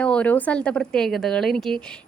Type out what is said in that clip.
ഓരോ സ്ഥലത്തെ പ്രത്യേകതകൾ എനിക്ക്.